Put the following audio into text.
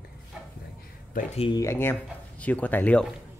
Đấy. Vậy thì anh em chưa có tài liệu.